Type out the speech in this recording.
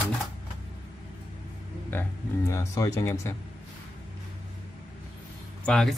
Đây, mình soi cho anh em xem. Và cái